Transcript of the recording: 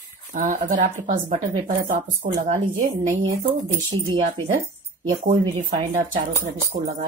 अगर आपके पास butter paper है तो आप उसको लगा लीजिए, नहीं है तो देसी घी आप इधर या कोई भी रिफाइंड आप चारों तरफ इसको लगा।